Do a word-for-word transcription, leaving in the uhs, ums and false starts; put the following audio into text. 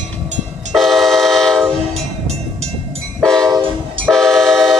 (no speech)